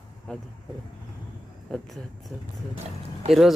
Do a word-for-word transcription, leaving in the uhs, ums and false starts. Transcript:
అది అది అది ఈరోజు.